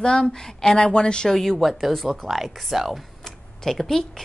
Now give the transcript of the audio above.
Them, and I want to show you what those look like. So take a peek.